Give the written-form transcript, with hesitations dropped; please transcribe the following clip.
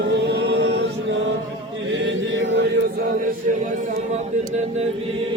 І дівою залишилася мати Неневі.